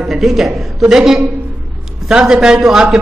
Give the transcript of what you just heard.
हैं, ठीक है। तो देखें, सबसे पहले तो आपके